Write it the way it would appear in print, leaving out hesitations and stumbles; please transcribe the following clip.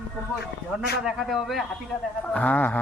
ঝর্ণাটা দেখাতে হবে, হাতিটা দেখাতে হবে। হ্যাঁ।